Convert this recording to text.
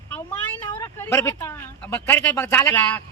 अहो, माय नवरा करीत बरं होता. मग करीत मग झालं ना.